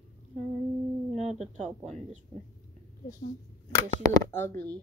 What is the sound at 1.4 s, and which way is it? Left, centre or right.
Speech, right.